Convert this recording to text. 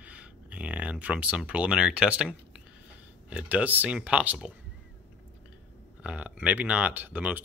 And from some preliminary testing, it does seem possible. Maybe not the most